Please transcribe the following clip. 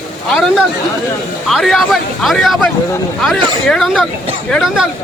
600, 650, 650, 6 700, 700.